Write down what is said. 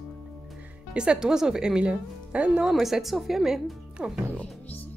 Isso é tua, Sofia, Emília? É não, amor, isso é de Sofia mesmo. Oh, amor.